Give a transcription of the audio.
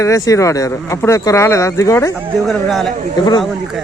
Seed వాడారు. అప్పుడు ఎక్కువ రాలేదా దిగుబడి? దిగుబడి రాలే. ఇప్పుడు బాగుంది ఇక్కడ.